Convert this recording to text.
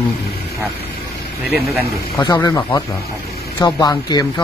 ครับ เคยเล่นด้วยกันอยู่ เขาชอบเล่นหมากฮอสเหรอ ครับ ชอบวางเกมชอบ